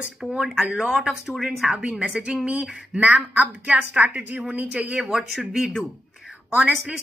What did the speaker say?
Postponed. A lot of students have been messaging me, ma'am, ab kya strategy honi chahiye, what should we do? Honestly,